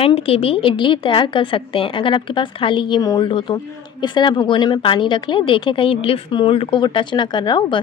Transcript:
Hand के भी इडली तैयार कर सकते हैं अगर आपके पास खाली ये मोल्ड हो तो। इस तरह भगोने में पानी रख लें, देखें कहीं इडली मोल्ड को वो टच ना कर रहा हो। बस।